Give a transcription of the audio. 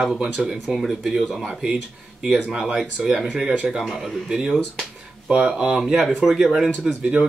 I have a bunch of informative videos on my page you guys might like. So yeah, make sure you guys check out my other videos. But yeah, before we get right into this video,